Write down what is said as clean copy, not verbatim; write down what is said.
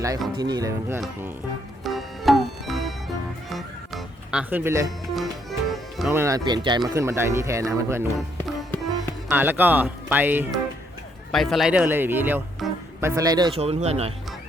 ไลท์ของที่นี่เลยเพื่อนๆนี่ อ่ะขึ้นไปเลย น้องนานเปลี่ยนใจมาขึ้นบันไดนี้แทนนะเพื่อนๆนู่น อ่ะแล้วก็ไปสไลเดอร์เลยบีเร็ว ไปสไลเดอร์โชว์เพื่อนๆหน่อย